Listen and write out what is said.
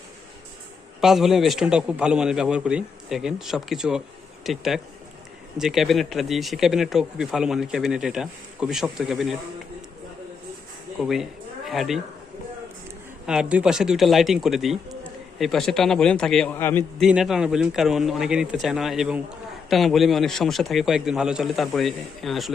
5 volume বেস্টনটাও খুব ভালো মানের ব্যবহার করি। দেখেন সব কিছু ঠিকঠাক। যে ক্যাবিনেটটা দিই সেই ক্যাবিনেটটাও খুবই ভালো মানের ক্যাবিনেট, এটা খুবই শক্ত ক্যাবিনেট, খুবই হ্যাডি। আর দুই পাশে দুইটা লাইটিং করে দিই। এই পাশে টানা ভলিউম থাকে, আমি দিই না টানা ভলিউম, কারণ অনেকে নিতে চায় না এবং টানা ভলিউমে অনেক সমস্যা থাকে, কয়েকদিন ভালো চলে তারপরে আসলে।